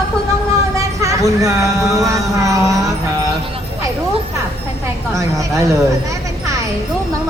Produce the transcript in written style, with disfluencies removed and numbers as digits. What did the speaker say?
ขอบคุณน้องๆนะคะ ขอบคุณครับ ขอบคุณมากครับ ครับ ถ่ายรูปกับแฟนๆก่อน ได้ครับ ได้เลย ได้เป็นถ่ายรูปน้อง